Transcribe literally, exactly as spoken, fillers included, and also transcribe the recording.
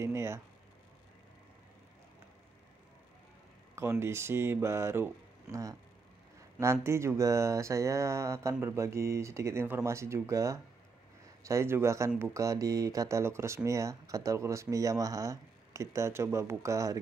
Ini ya, kondisi baru. Nah, nanti juga saya akan berbagi sedikit informasi juga. Saya juga akan buka di katalog resmi ya, katalog resmi Yamaha. Kita coba buka harga.